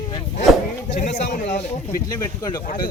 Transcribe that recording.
చిన్న సాములు రావాలి. ఇట్లే పెట్టుకోండి ఫోటో.